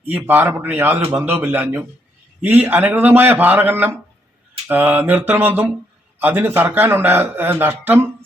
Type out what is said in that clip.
ഈ പാറപ്പൊട്ടിന് യാതൊരു ബന്ധവുമില്ലാഞ്ഞു. ഈ അനധികൃതമായ പാറഖനനം നിർത്തണമെന്നും അതിന് സർക്കാരിനുണ്ടായ നഷ്ടം.